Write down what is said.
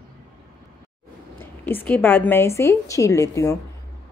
इसके बाद मैं इसे छील लेती हूँ।